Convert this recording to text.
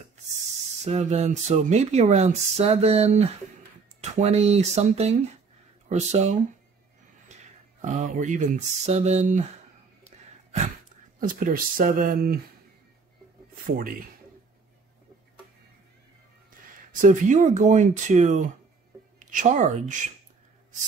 7, so maybe around 7:20 something or so, or even 7. Let's put her 7:40. So if you are going to charge